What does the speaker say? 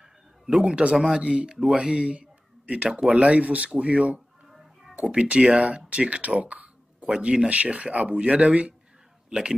Ndugu mtazamaji, dua hii itakuwa live siku hiyo kupitia TikTok kwa jina Sheikh Abu Jadawi, lakini.